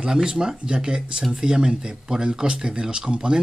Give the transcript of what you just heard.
La misma, ya que sencillamente por el coste de los componentes.